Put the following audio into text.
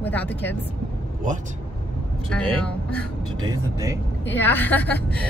Without the kids. What? Today? I know. Today's the day? Yeah.